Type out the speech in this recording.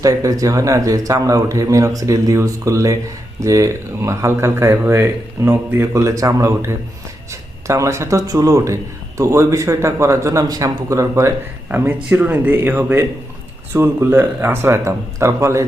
টাইপের যে হয় না, যে চামড়া ওঠে, মিনক্সিডিল দিয়ে ইউজ করলে যে হালকা হালকা এভাবে নখ দিয়ে করলে চামড়া ওঠে, চামড়ার সাথেও চুলও ওঠে। তো ওই বিষয়টা করার জন্য আমি শ্যাম্পু করার পরে আমি চিরুনি দিয়ে এভাবে চুলগুলো আঁচড়াতাম। তার ফলে।